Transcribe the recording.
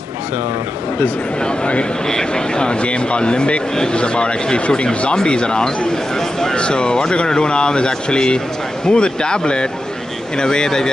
So this is a game called Limbic, which is about actually shooting zombies around. So what we're going to do now is actually move the tablet in a way that we